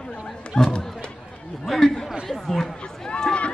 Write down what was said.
Oh. Ladies.